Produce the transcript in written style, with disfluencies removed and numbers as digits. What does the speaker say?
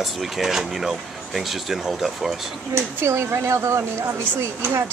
As we can, and things just didn't hold up for us. Your feeling right now, though, I mean, obviously you had